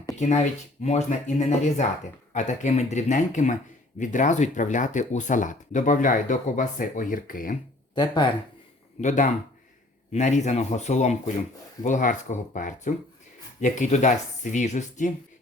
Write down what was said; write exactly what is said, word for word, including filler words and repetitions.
Які навіть можна і не нарізати, а такими дрібненькими відразу відправляти у салат. Добавляю до ковбаси огірки. Тепер додам нарізаного соломкою болгарського перцю, який додасть свіжості.